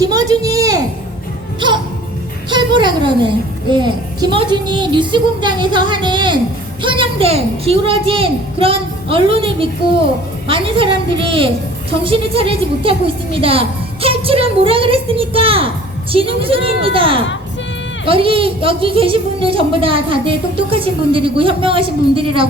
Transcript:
김어준이 털보라 그러네. 예, 김어준이 뉴스공장에서 하는 편향된 기울어진 그런 언론을 믿고 많은 사람들이 정신을 차리지 못하고 있습니다. 탈출은 뭐라 그랬습니까? 지능순위입니다. 여기 계신 분들 전부 다 다들 똑똑하신 분들이고 현명하신 분들이라고.